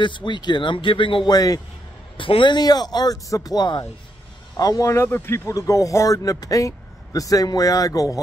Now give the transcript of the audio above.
This weekend, I'm giving away plenty of art supplies. I want other people to go hard in the paint the same way I go hard.